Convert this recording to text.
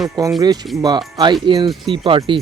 কংগ্রেস বা INC party.